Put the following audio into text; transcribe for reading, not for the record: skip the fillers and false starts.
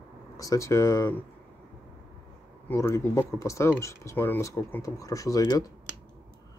Кстати, вроде глубоко поставил. Сейчас посмотрим, насколько он там хорошо зайдет.